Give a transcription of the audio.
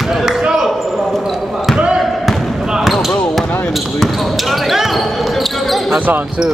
I know bro with one eye in this league. I saw him too.